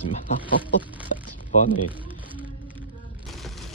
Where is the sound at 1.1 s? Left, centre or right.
Left.